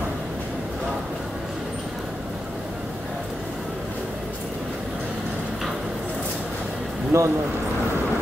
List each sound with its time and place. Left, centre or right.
7.1 s speech: right